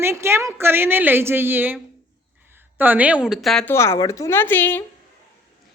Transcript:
કેમ કરીને લઈ જઈએ? તને ઉડતા તો આવડતું નથી.